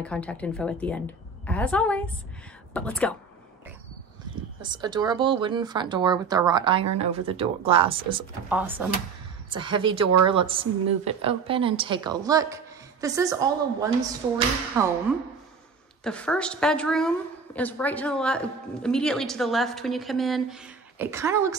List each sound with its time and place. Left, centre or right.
0.0 s speech: centre
4.6 s speech: centre
8.5 s speech: centre
9.9 s speech: right
10.2 s speech: centre
16.0 s speech: centre